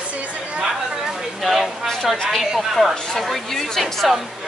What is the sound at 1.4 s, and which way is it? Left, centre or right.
A woman's voice, centre.